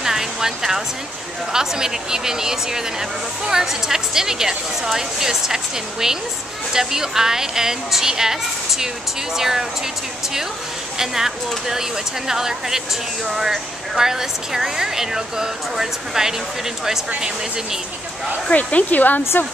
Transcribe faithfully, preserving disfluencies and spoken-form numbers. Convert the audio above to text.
Nine one thousand. We've also made it even easier than ever before to text in a gift. So all you have to do is text in WINGS, W I N G S, to two zero two two two, and that will bill you a ten dollar credit to your wireless carrier, and it'll go towards providing food and toys for families in need. Great, thank you. Um, so.